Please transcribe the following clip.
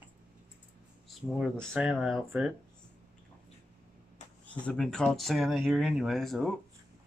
Some more of the Santa outfit. Since I've been called Santa here anyways. Oh.